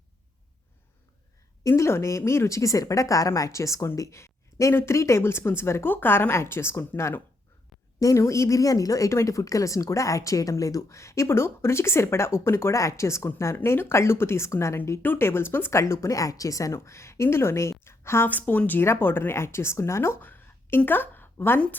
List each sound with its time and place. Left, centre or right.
1.6 s speech: left
7.9 s speech: left
15.0 s speech: left
15.7 s a woman's voice: left
16.7 s speech: left
18.3 s a woman's voice: left
18.8 s speech: left
20.2 s a sound: left